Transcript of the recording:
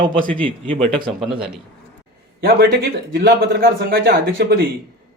उपस्थितीत ही बैठक संपन्न झाली. या बैठकीत जिल्हा पत्रकार संघाच्या अध्यक्षपदी.